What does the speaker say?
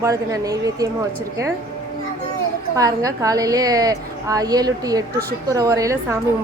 அம்பாளுக்கு நான் நெய்வேத்தியமாக வச்சுருக்கேன். பாருங்கள், காலையிலே 7 to 8 சுக்கிர உரையில் சாமி.